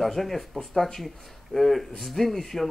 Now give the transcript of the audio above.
Wydarzenie w postaci zdymisjonowania.